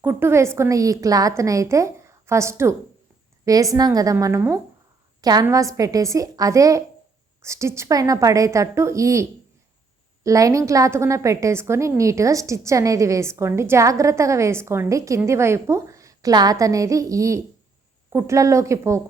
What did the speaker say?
కుట్టు వేసుకున్న ఈ క్లాత్ని అయితే ఫస్ట్ వేసినాం కదా మనము, క్యాన్వాస్ పెట్టేసి అదే స్టిచ్ పైన పడేటట్టు ఈ లైనింగ్ క్లాత్ కూడా పెట్టేసుకొని నీట్గా స్టిచ్ అనేది వేసుకోండి. జాగ్రత్తగా వేసుకోండి, కింది వైపు క్లాత్ అనేది ఈ కుట్లలోకి.